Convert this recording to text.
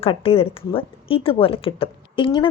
Cut ചെയ്തെടുക്കുമ്പോൾ ഇതുപോലെ കിട്ടും. ഇങ്ങനെ.